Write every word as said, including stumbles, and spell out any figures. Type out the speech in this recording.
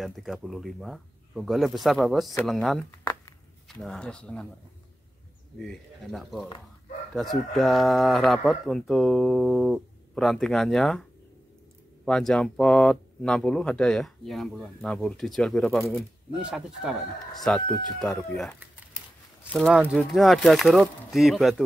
tiga puluh lima. Bonggolnya besar Pak Bos, selengan. Nah, ya, selengan Pak. Wih, enak pol. Dan sudah rapat untuk perantingannya. Panjang pot enam puluh ada ya? Iya, enam puluhan. enam puluh. Dijual berapa Pak Miun? Ini satu juta Pak. satu juta rupiah. Selanjutnya ada serut di batu.